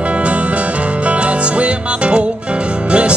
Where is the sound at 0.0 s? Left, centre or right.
Right.